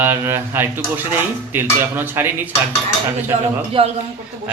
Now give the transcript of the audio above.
আর একটু কষে নেই, তেল তো এখনো ছাড়িনি, ছাড়বে ছাড়বে ভাব। জল গরম করতে।